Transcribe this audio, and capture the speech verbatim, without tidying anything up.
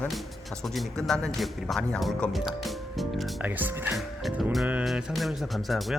다 소진이 끝났는 지역들이 많이 나올 겁니다. 알겠습니다. 하여튼 오늘 상담해 주셔서 감사하고요.